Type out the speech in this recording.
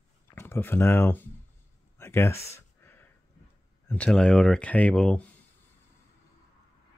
But for now, I guess, until I order a cable,